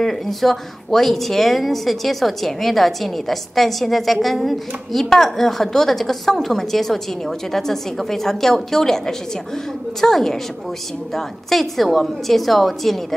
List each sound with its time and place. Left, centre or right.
0.0 s a woman's voice: centre